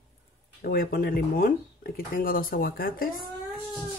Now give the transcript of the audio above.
Le voy a poner limón. Aquí tengo dos aguacates.